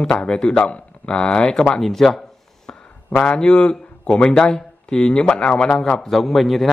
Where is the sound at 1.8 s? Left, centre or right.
Centre.